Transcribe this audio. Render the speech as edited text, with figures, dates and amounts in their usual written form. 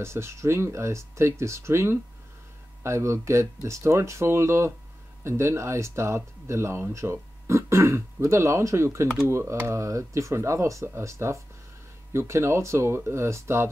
As a string, I take the string, I will get the storage folder, and then I start the launcher. With the launcher you can do different other stuff. You can also start.